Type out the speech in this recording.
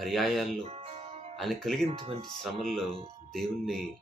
పర్యాయాల్లో ఆయన కలిగినటువంటి శ్రమల్లో దేవుణ్ణి.